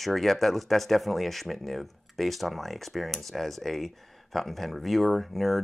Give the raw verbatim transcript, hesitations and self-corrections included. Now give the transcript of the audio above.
Sure, yep, that looks, that's definitely a Schmidt nib based on my experience as a fountain pen reviewer, nerd.